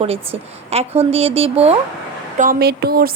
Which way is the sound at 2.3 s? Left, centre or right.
Right.